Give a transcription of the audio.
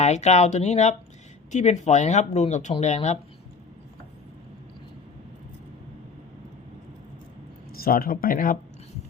ายกราวตัวนี้นะครับ ที่เป็นฝอยนะครับโดนกับทองแดงนะครับ สอดเข้าไปนะครับ